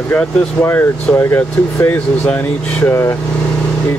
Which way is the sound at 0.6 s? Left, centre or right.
Left.